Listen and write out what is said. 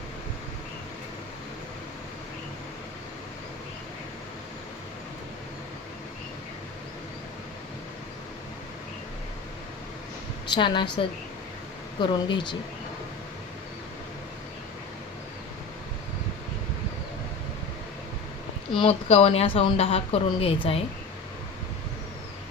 छान असं करून घ्यायची. मोदकावाने असा उंडा हा करून घ्यायचा आहे.